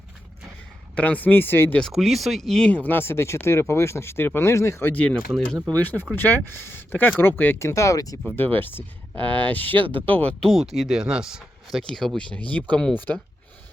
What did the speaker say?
Трансмісія йде з кулісою, і в нас іде 4 повишених, 4 понижних, отдельно понижне, повишене включаю. Така коробка, як Кентаври, типу в ДВшці. Ще до того тут іде у нас в таких обичних гібка муфта.